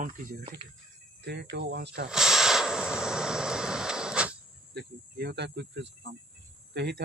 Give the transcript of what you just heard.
कीजिएगा, ठीक है। 3 2 1 स्टार्ट। देखिए ये होता है क्विक फ्यूज का काम। तो यही था।